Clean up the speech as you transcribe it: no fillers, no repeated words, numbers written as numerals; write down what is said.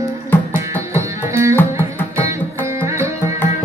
(no speech)